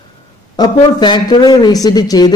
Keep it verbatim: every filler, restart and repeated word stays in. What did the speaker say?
അപ്പോൾ factory reset ചെയ്ത്.